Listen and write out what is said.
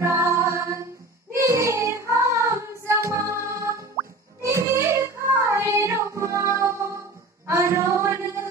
Nini hamjakma, nini khairokma, ano.